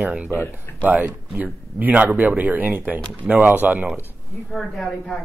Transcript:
But like you're not gonna be able to hear anything. No outside noise. You've heard Daddy pack.